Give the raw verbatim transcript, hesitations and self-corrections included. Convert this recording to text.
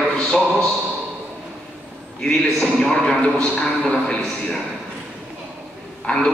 Tus ojos y dile: Señor, yo ando buscando la felicidad. Ando